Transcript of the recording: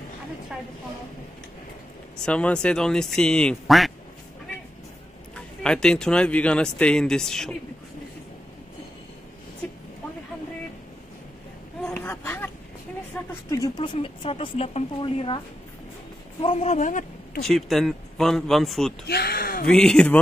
I will try this one also. Someone said only seeing. I mean, I think tonight we're gonna stay in this shop. Because this is cheap, cheap, only 100. Murah-murah banget. Ini 170, 180 lira. Murah-murah banget. Tuh. Cheap than one food. We eat one.